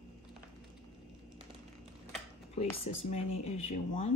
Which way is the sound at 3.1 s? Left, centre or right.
Centre.